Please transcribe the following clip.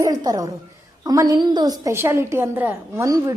ಹೇಳ್ತಾರೆ ಅವರು, ಅಮ್ಮ ನಿಮ್ಮದು ಸ್ಪೆಷಾಲಿಟಿ ಅಂದ್ರೆ ಒಂದು.